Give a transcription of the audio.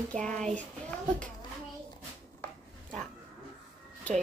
Guys, look. That.